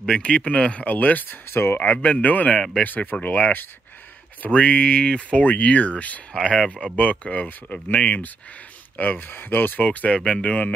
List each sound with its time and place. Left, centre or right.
0.0 s speech: centre; by 1.8 s left
1.8 s speech: left